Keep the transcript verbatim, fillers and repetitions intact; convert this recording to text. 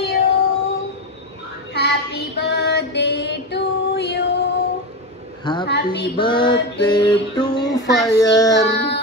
Happy birthday to you. Happy birthday to fire.